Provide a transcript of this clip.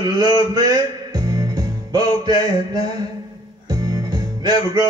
Love me both day and night. Never grow.